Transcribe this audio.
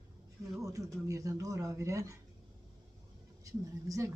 Şöyle oturduğum yerden doğru veren. Şunlara güzel.